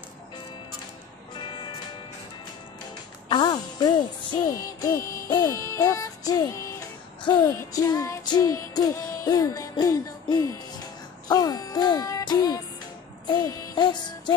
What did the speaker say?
A B C D E F G H I J K L M N O P Q R S T.